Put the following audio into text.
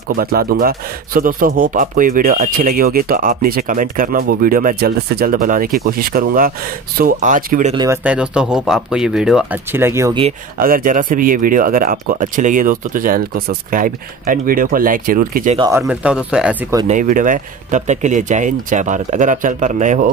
आपको बतला दूंगा। सो दोस्तों होप आपको ये वीडियो अच्छी लगी होगी, तो आप नीचे कमेंट करना, वो वीडियो मैं जल्द से जल्द बनाने की कोशिश करूंगा। सो आज की वीडियो के लिए बस इतना ही दोस्तों, होप आपको ये वीडियो अच्छी लगी होगी। अगर जरा से भी ये वीडियो अगर आपको अच्छी लगी है दोस्तों तो चैनल को subscribe and video को लाइक जरूर कीजिएगा। और मिलता हूँ दोस्तों ऐसी कोई नई वीडियो में, तब तक के लिए जय हिंद जय भारत। अगर आप चैनल पर नए हो।